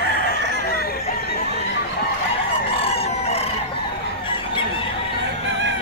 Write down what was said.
(no speech)